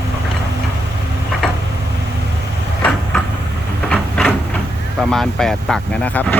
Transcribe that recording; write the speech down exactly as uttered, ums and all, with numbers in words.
ประมาณแปดตักนะครับ